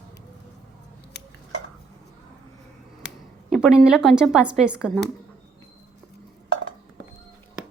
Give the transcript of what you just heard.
ఇప్పుడు ఇందులో కొంచెం పసుపు వేసుకుందాం.